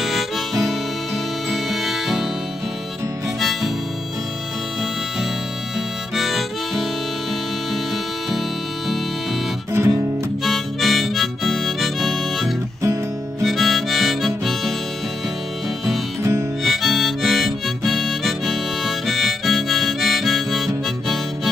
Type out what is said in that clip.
(no speech)